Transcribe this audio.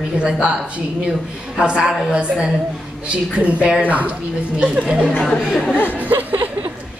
Because I thought if she knew how sad I was, then she couldn't bear not to be with me. And